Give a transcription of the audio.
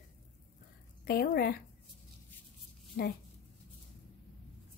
Kéo ra. Đây.